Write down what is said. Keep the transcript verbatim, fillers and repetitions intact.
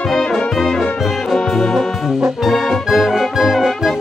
(no speech)